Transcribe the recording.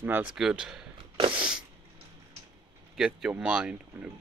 Smells good. Get your mind on your